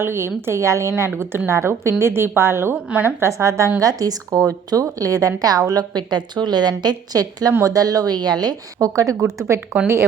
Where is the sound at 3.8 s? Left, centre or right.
Right.